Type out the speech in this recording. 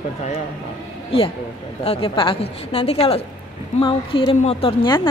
Saya. Iya. Oke Pak Agus. Nanti kalau mau kirim motornya.